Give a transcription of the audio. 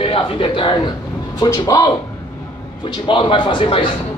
A vida eterna. Futebol? Futebol não vai fazer mais.